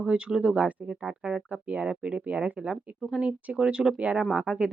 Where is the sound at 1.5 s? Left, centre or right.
Right.